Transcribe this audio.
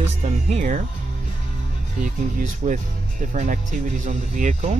System here that you can use with different activities on the vehicle.